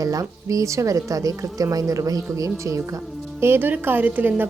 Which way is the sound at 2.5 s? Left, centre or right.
Right.